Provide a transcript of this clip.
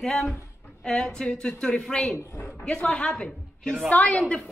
Him to refrain. Guess what happened? He signed the